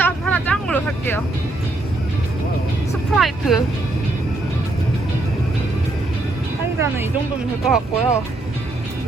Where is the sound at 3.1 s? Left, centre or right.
Centre.